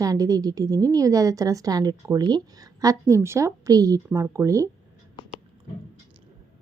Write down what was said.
Stand ಇದೆ, ಇಟ್ಟಿದ್ದೀನಿ. ನೀವು ಯಾವುದೇ ಥರ ಸ್ಟ್ಯಾಂಡ್ ಇಟ್ಕೊಳ್ಳಿ. 10 ನಿಮಿಷ ಪ್ರೀ ಹೀಟ್ ಮಾಡ್ಕೊಳ್ಳಿ.